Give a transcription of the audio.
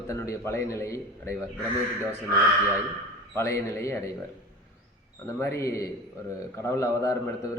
தன்னுடைய பழைய நிலையை அடைவார். பிரம்மஹத்தி தோஷ நிவர்த்தியாகி பழைய நிலையை அடைவார். அந்த மாதிரி ஒரு கடவுள் அவதாரம் எடுத்தவர்.